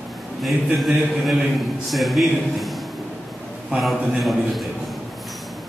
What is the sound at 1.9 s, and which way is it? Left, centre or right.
A man's voice, centre.